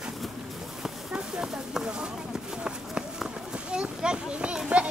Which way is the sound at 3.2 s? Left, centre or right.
Centre.